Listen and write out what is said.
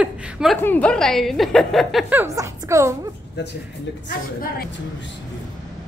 راكم مبرعين بصحتكم. داتي نحلك التصوير.